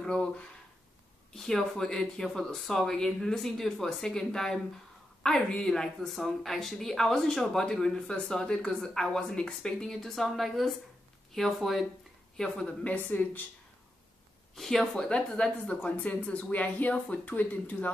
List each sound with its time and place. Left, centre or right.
0.0 s speech: centre
1.3 s a woman's voice: centre
13.1 s speech: left
14.5 s a woman's voice: centre; by 17.9 s left